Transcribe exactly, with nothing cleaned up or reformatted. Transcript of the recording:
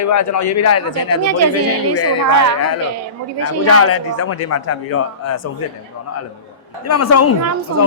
ကကျွန်တော်ရေးပေးထားတဲ့သီချင်းနဲ့ သူမြတ်ကျစီလေးဆိုထားတာဟုတ်တယ် motivation အခုကျတော့လည်းဒီဇက်ဝင်တေးမှာထပ်ပြီးတော့အဲစုံဖြစ်တယ်ပေါ့နော်အဲ့လိုမျိုးဒီမှာမစုံဘူး။ မစုံ။